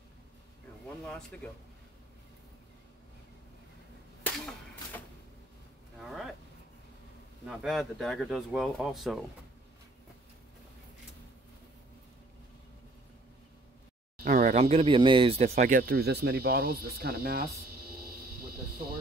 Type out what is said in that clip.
And one last to go. All right. Not bad. The dagger does well also. All right, I'm going to be amazed if I get through this many bottles, this kind of mass, with the sword.